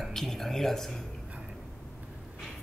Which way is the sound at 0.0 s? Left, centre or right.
Centre.